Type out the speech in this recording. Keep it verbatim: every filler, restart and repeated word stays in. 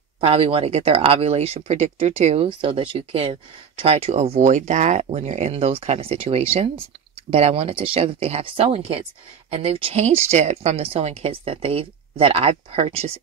Probably want to get their ovulation predictor too, so that you can try to avoid that when you're in those kind of situations. But I wanted to show that they have sewing kits, and they've changed it from the sewing kits that they've that I've purchased.